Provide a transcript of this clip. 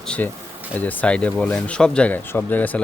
হচ্ছে, এই যে সাইডে বলেন, সব জায়গায়।